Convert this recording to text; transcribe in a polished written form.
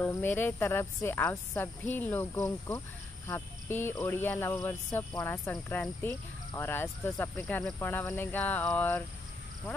तो मेरे तरफ से आप सभी लोगों को हैप्पी ओडिया नववर्ष पणा संक्रांति। और आज तो सबके घर में पणा बनेगा और पणा।